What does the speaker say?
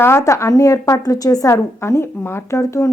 తాత అన్ని ఏర్పాట్లు చేశారు అని మాట్లాడుతూ.